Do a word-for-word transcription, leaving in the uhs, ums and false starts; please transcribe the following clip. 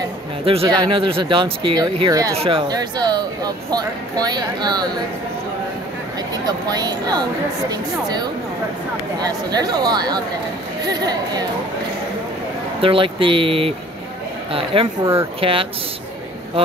Yeah, there's a, yeah. I know there's a Donsky here yeah, at the show. There's a, a point, point um, I think a point um, Sphinx too. Yeah, so there's a lot out there. Yeah. They're like the uh, emperor cats.